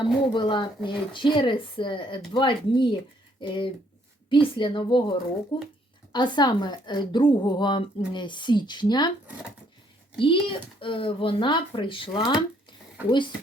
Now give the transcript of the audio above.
Замовила через 2 дні після Нового року, а саме 2 січня, і вона прийшла ось.